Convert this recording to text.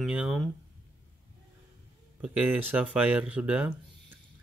Om, pakai sapphire sudah.